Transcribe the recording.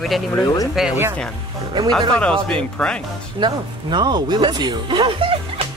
We didn't even know he was a fan. Yeah, we stand. And we I thought I was being pranked. No. No, we love you.